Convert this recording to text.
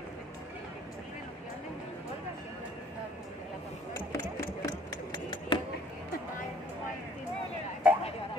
Miren los grandes, Olga, que es la que está con la camisa amarilla, y Diego, que es.